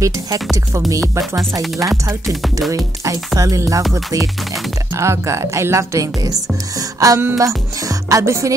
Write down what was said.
Bit hectic for me, but once I learned how to do it, I fell in love with it, and oh god, I love doing this. I'll be finishing.